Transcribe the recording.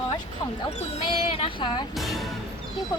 ชของเจ้าคุณแม่นะคะ ที่คุณ